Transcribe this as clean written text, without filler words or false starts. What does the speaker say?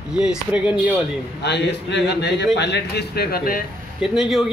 ये spray gun ये वाली है। हाँ, ये स्प्रे गन है, ये पायलट की स्प्रे गन है। कितने की होगी?